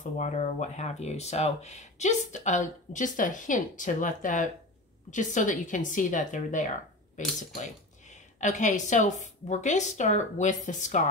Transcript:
the water or what have you. So just a hint to let that, just so that you can see that they're there, basically. Okay, so we're going to start with the sky.